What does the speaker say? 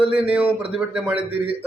ನೀವು ಪ್ರತಿಭಟನೆ ಮಾಡಿದ್ದೀರಿ.